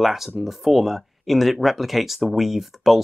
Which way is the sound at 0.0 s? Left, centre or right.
Centre.